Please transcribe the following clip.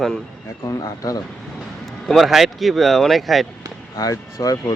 এখন 18। তোমার হাইট কি? অনেক height. Height 6 foot.